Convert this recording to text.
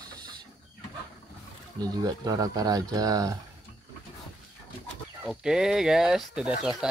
Ini juga telur akar raja. Oke guys, sudah selesai.